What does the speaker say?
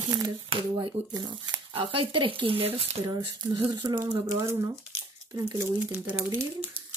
Kinder de Dubai. Uy, bueno, acá hay tres Kinders, pero nosotros solo vamos a probar uno. Esperen que lo voy a intentar abrir.